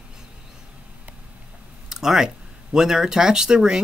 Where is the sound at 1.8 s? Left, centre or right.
Centre.